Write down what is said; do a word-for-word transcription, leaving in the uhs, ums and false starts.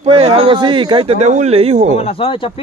Pues, algo así, caíste de hule, hijo.